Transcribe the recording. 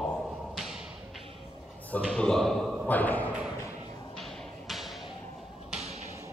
Circular pipe.